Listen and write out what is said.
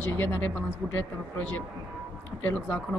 Jedan rebalans budžeta, pa prođe predlog zakona.